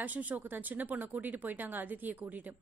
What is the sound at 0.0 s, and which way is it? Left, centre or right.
A woman's voice, right.